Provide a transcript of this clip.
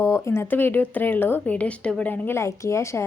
അപ്പോൾ ഇന്നത്തെ വീഡിയോ ഇത്രയേ ഉള്ളൂ. വീഡിയോ ഇഷ്ടപ്പെടുകയാണെങ്കിൽ ലൈക്ക് ചെയ്യുക, ഷെയർ.